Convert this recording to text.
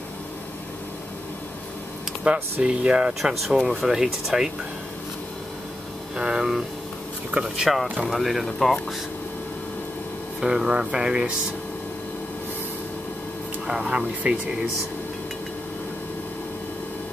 That's the transformer for the heater tape. You've got a chart on the lid of the box for various how many feet it is.